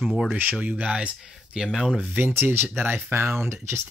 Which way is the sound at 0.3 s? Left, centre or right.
Right.